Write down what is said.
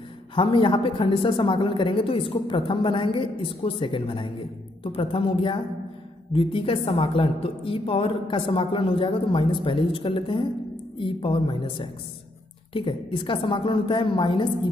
हम यहाँ पे खंडशः समाकलन करेंगे तो इसको प्रथम बनाएंगे, इसको सेकंड बनाएंगे। तो प्रथम हो गया, द्वितीय का समाकलन तो ई पावर का समाकलन हो जाएगा, तो माइनस पहले यूज कर लेते हैं, ई power minus x, ठीक है। इसका समाकलन होता है माइनस ई।